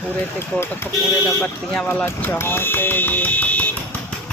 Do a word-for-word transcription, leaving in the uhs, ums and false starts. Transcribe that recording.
پورے تے کوٹ کپورے دا بتیاں والا چوک ہے جی۔